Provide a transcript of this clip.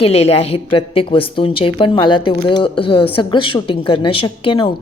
केलेले आहेत प्रत्येक वस्तूंचे, पण मला तेवढं सगळं शूटिंग करणं शक्य नव्हतं.